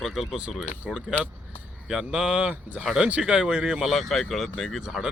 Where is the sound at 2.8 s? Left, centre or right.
Centre.